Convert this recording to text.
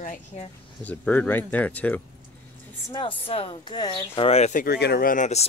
Right here. There's a bird right there too. It smells so good. All right, I think we're going to run out of